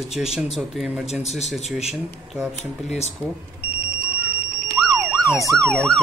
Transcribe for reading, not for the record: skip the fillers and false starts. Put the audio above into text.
Situations होती है, emergency situation, तो आप सिंपली इसको ऐसे पुल आउट।